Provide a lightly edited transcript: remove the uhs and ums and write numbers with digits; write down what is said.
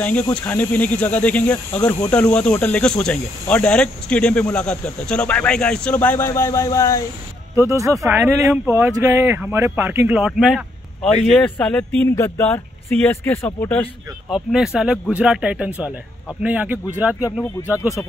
जाएंगे, कुछ खाने पीने की जगह देखेंगे, अगर होटल हुआ तो होटल लेकर सो जाएंगे और डायरेक्ट स्टेडियम पे मुलाकात करते हैं। चलो bye bye guys, चलो bye bye bye bye bye. तो दोस्तों फाइनली हम पहुंच गए हमारे पार्किंग लॉट में और ये साले तीन गद्दार CSK supporters अपने साले गुजरात टाइटंस वाले, अपने यहाँ के गुजरात के, अपने को गुजरात को सपोर्ट।